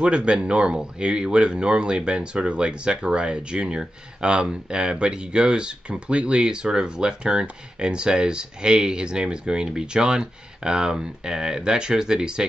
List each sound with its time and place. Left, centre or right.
0.0 s speech: right